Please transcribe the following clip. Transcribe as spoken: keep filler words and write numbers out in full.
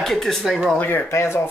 Get this thing wrong. Look here, pan's on.